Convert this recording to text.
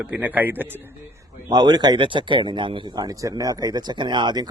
പിന്നെ ഒരു കൈതച്ചക്കയാണ് ഞങ്ങൾക്ക് കാണിച്ചു തരുന്നത്. ആ കൈതച്ചക്കനെ ആദ്യം.